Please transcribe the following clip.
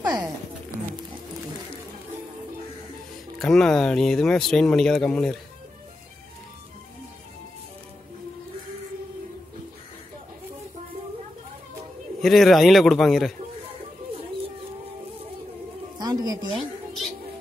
கண்ணை நீ எதுவுமே ஸ்ட்ரெயின் பண்ணிக்காத, கம்முன்னு இரு. இரு இரு, அவங்களே கொடுப்பாங்க, இரு. சவுண்டு கேட்டியா?